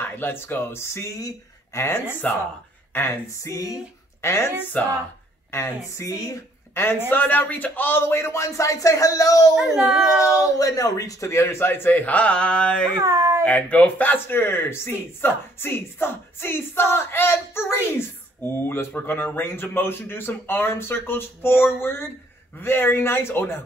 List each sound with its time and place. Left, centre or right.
0.0 s speech: left
3.4 s a sound: left
4.2 s speech: left
4.7 s speech: left
5.9 s a sound: left
6.7 s speech: left
8.1 s speech: left
9.6 s a child's voice: centre
10.2 s speech: left; by 12.9 s centre
13.0 s a sound: right
13.4 s speech: left